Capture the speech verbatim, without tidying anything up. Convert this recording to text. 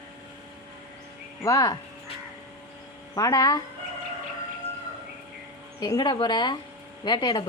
வா வாடா, எங்கடா போகிற? வேட்டையாட.